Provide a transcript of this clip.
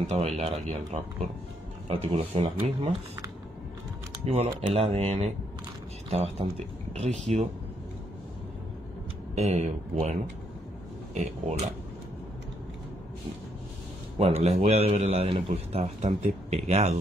Bailar aquí al Raptor. La articulación las mismas. Y bueno, el ADN está bastante rígido. Bueno, hola. Bueno, les voy a deber el ADN porque está bastante pegado.